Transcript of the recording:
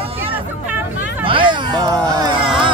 Vaya.